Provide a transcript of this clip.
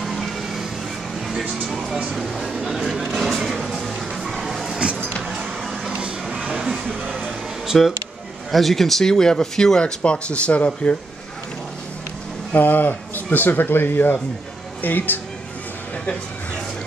So, as you can see, we have a few Xboxes set up here. Specifically, 8.